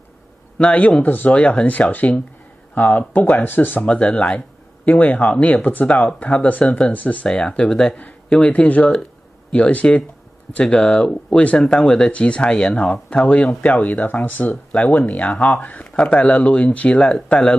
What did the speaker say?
那用的时候要很小心啊，不管是什么人来，因为哈你也不知道他的身份是谁啊，对不对？因为听说有一些这个卫生单位的稽查员哈，他会用钓鱼的方式来问你啊哈，他带了录音机来，带了。